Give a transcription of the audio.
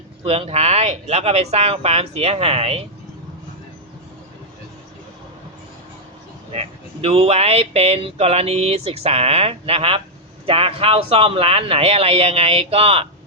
เฟืองท้ายแล้วก็ไปสร้างความเสียหาย นะดูไว้เป็นกรณีศึกษานะครับ จะเข้าซ่อมร้านไหนอะไรยังไงก็